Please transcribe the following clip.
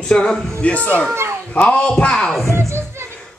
Son. Yes, sir. All power.